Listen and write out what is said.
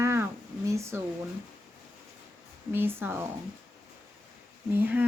9 มี 0 มี 2 มี